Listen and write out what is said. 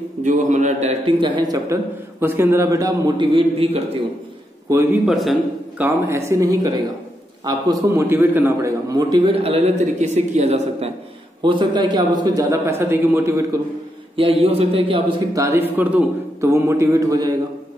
जो हमारा डायरेक्टिंग का है चैप्टर, उसके अंदर आप बेटा मोटिवेट भी करते हो। कोई भी पर्सन काम ऐसे नहीं करेगा, आपको उसको मोटिवेट करना पड़ेगा। मोटिवेट अलग अलग तरीके से किया जा सकता है। हो सकता है कि आप उसको ज्यादा पैसा देके मोटिवेट करो, या ये हो सकता है कि आप उसकी तारीफ कर दो तो वो मोटिवेट हो जाएगा।